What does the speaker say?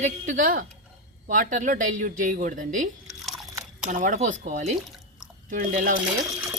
డైరెక్ట్గా వాటర్లో డైల్యూట్ చేయకూడదండి, మనం వడపోసుకోవాలి. చూడండి ఎలా ఉన్నాయో.